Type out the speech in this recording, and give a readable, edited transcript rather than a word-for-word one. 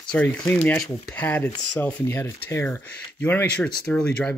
Sorry, you're cleaning the actual pad itself and you had a tear. You want to make sure it's thoroughly dry.